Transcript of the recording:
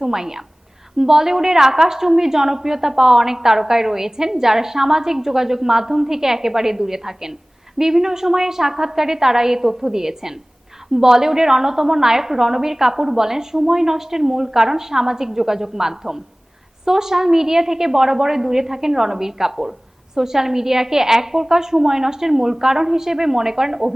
সুমাইয়া। বলিউডের আকাশচুম্বী জনপ্রিয়তা পাওয়া অনেক তারকাই রয়েছেন যারা সামাজিক যোগাযোগ মাধ্যম থেকে একেবারে দূরে থাকেন। বিভিন্ন সময়ে সাক্ষাৎকারে তারা এই তথ্য দিয়েছেন। বলিউডের অন্যতম নায়ক রণবীর কাপুর বলেন, সময় নষ্টের মূল কারণ সামাজিক যোগাযোগ মাধ্যম। সোশ্যাল মিডিয়া থেকে বরাবরই দূরে থাকেন রণবীর কাপুর। সোশ্যাল মিডিয়াকে এক প্রকার সময় নষ্টের মূল কারণ হিসেবে মনে করেন।